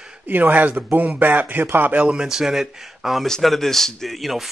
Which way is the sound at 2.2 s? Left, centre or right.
Centre.